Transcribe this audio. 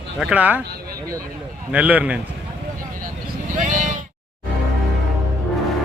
ఎక్కడ? నెల్లూరు నుంచి.